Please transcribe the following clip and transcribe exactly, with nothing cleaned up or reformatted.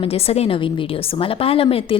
म्हणजे सगळे नवीन व्हिडिओज तुम्हाला पाहायला मिळतील.